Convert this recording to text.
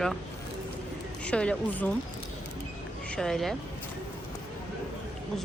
Şöyle uzun. Şöyle.